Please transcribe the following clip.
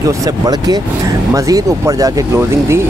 उससे बढ़ के मज़ीद ऊपर जाके क्लोजिंग दी।